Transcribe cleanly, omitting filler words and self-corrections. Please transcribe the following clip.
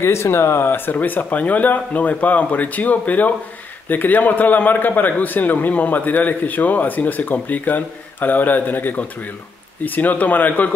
Que es una cerveza española, no me pagan por el chivo, pero les quería mostrar la marca para que usen los mismos materiales que yo, así no se complican a la hora de tener que construirlo. Y si no toman alcohol.